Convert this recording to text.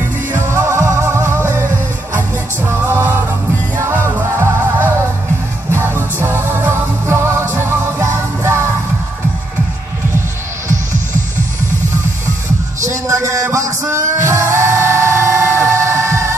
안개처럼 밀려와 파도처럼 꺼져간다. 신나게 박수!